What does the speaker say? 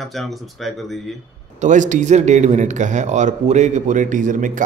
आप चैनल को सब्सक्राइब कर दीजिए। तो guys teaser 1.5 minute का है और पूरे के पूरे टीजर में।